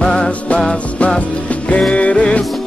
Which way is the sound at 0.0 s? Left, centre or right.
Centre.